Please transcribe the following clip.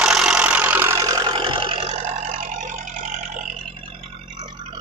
(no speech)